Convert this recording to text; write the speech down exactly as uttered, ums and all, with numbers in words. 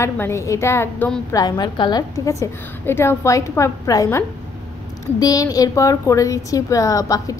মানে এটা একদম প্রাইমার কালার, ঠিক আছে, এটা হোয়াইট প্রাইমার। দেন এরপর করে দিচ্ছি পাখির।